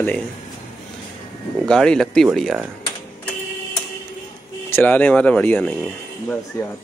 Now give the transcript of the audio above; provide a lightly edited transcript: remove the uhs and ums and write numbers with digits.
नहीं, गाड़ी लगती बढ़िया है, चलाने वाला बढ़िया नहीं है। बस यार।